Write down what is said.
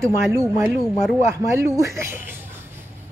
Tu malu, malu, maruah, malu.